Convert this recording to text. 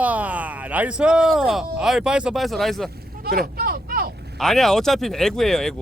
나이스. 아이, 빠졌어, 빠졌어. 나이스. 그래. 아니야, 어차피 애구예요, 애구.